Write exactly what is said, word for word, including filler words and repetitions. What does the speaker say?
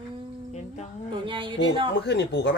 เห็นแตังู ตัวใหญ่อยู่ ปู เด้เนาะ เมื่อคืนนี่ปูกับ